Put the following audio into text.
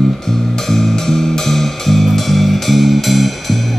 (no speech)